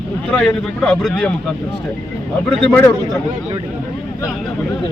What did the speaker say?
ಉತ್ತರ ಏನಿದ್ರು ಕೂಡ ಅಭಿವೃದ್ಧಿಯ ಮುಖಾಂತರ ಅಷ್ಟೇ. ಅಭಿವೃದ್ಧಿ ಮಾಡಿ ಅವ್ರಿಗೆ ಉತ್ತರ ಕೊಡ್ತೀವಿ.